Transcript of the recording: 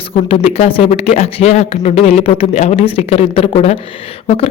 చూసుకుంటుంది. కాసేపటికి అక్షయ అక్కడి నుండి వెళ్ళిపోతుంది. అవని శ్రీకర్ ఇద్దరు కూడా ఒకరి.